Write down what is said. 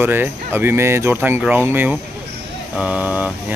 रहे। अभी मैं जोरथांग ग्राउंड में हूँ।